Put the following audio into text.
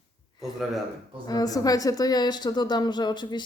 Pozdrawiamy. Pozdrawiamy. Słuchajcie, to ja jeszcze dodam, że oczywiście.